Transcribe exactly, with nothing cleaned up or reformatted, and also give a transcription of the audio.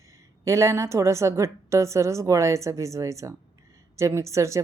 याला ना थोडासा घट्ट सरस गोळा याचा भिजवायचा. ज्या मिक्सरच्या.